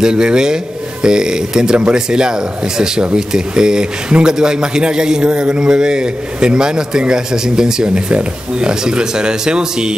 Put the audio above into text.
Del bebé, te entran por ese lado, qué sé yo, ¿viste? Nunca te vas a imaginar que alguien que venga con un bebé en manos tenga esas intenciones, claro. Muy bien, nosotros les agradecemos y.